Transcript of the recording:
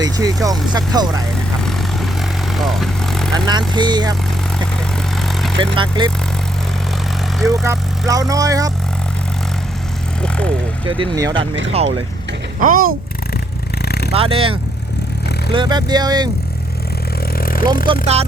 ชื่อช่องสักเท่าไหร่นะครับ ก็ นานๆทีครับ เป็นบางคลิป อยู่กับเราน้อยครับ โอ้โห เจอดินเหนียวดันไม่เข้าเลย เอ้า ตาแดง เหลือแป๊บเดียวเอง ลมต้นตาล